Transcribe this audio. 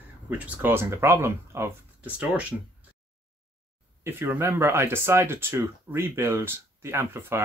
which was causing the problem of distortion. If you remember, I decided to rebuild the amplifier.